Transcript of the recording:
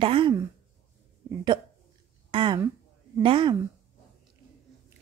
Dam. D am dam.